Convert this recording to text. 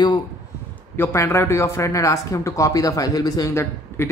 Your pen drive to your friend and ask him to copy the file. He'll be saying that it